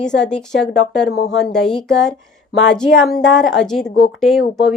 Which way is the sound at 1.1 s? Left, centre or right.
Left.